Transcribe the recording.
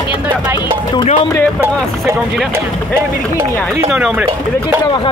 El país. Tu nombre, perdón, así sé con quién es. Virginia, lindo nombre. ¿De qué trabajas?